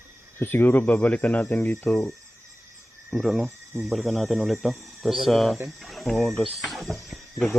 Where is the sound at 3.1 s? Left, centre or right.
Centre.